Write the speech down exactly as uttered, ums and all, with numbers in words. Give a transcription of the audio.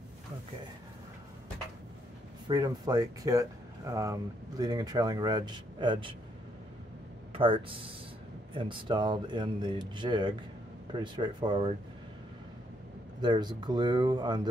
Okay. Freedom Flight kit, um, leading and trailing edge, edge parts installed in the jig. Pretty straightforward. There's glue on